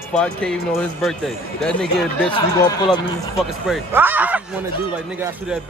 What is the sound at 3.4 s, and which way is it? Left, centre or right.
Speech, centre.